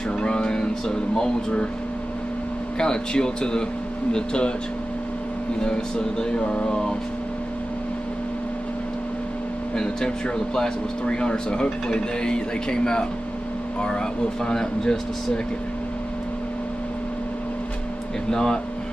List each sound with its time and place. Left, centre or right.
0.2 s speech: left
2.8 s speech: left
5.6 s speech: left
9.8 s speech: centre
18.3 s speech: centre